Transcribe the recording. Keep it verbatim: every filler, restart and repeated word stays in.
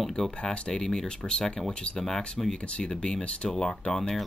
Go past eighty meters per second, which is the maximum. You can see the beam is still locked on there.